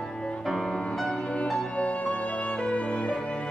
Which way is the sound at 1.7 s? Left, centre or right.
Left.